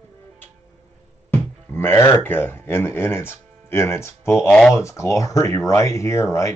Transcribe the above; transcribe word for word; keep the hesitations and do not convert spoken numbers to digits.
America in in its in its full, all its glory, right here, right.